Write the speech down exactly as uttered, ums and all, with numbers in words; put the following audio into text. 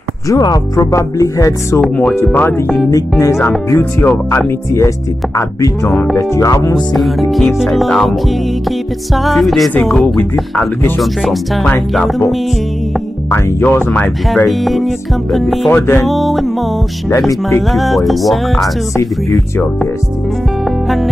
You have probably heard so much about the uniqueness and beauty of Amity Estate, Abidjan, but you haven't seen the inside that much. A few days ago, we did allocation to some clients that bought, and yours might be very close. But before then, let me take you for a walk and see the beauty of the estate.